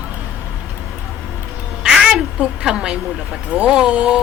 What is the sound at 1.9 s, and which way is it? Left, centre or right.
A woman's voice, centre.